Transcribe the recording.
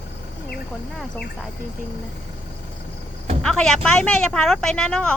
แม่เป็นคนน่าสงสารจริงๆนะ เอาขยับไปแม่อย่าพารถไปนะน้องออก